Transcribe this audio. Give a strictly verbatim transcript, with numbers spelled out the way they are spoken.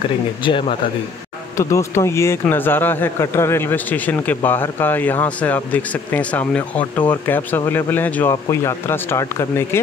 करेंगे। जय माता दी। तो दोस्तों ये एक नज़ारा है कटरा रेलवे स्टेशन के बाहर का। यहाँ से आप देख सकते हैं सामने ऑटो और कैब्स अवेलेबल हैं जो आपको यात्रा स्टार्ट करने के।